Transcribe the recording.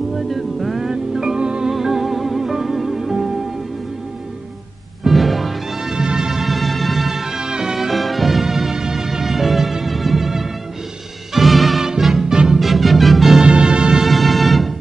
De 20 ans.